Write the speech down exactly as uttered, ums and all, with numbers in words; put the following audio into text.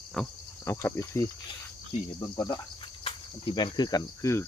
เอาเอาครับ FC สี่ให้เบิ่งก่อนเนาะ มันที่แม่นคือกันคือ